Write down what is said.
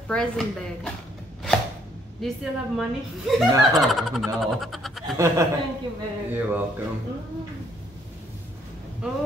Present, babe. Do you still have money? No. Thank you, babe. You're welcome. Oh.